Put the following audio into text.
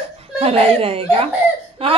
हरा ही रहेगा। हाँ।